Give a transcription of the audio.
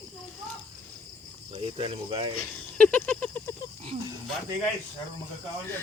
Paita ni mo guys. Kumbate guys, aron magkakaon guys.